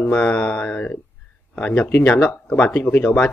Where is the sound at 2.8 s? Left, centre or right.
Left.